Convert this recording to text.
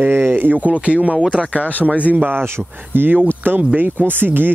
E eu coloquei uma outra caixa mais embaixo e eu também consegui.